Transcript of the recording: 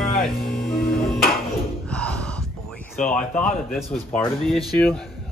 All right. Oh, boy. So I thought that this was part of the issue.